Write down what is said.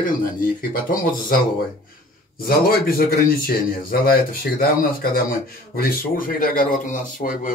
На них. И потом вот с золой. Золой без ограничения. Зола это всегда у нас, когда мы в лесу жили, огород у нас свой был.